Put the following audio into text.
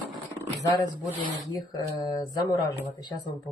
Зараз будемо їх заморажувати. Зараз вам.